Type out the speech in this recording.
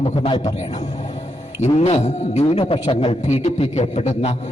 മുഖമായി പറയണം, ഇന്ന് ന്യൂനപക്ഷങ്ങൾ പീഡിപ്പിക്കപ്പെടുന്ന